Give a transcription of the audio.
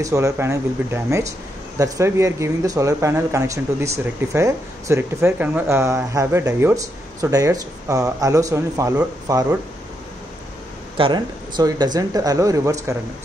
Solar panel will be damaged. That's why we are giving the solar panel connection to this rectifier. So rectifier can have a diodes. So diodes allows only forward current, so it doesn't allow reverse current.